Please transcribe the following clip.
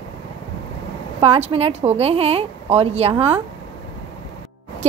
5 minute हो गए हैं और यहाँ।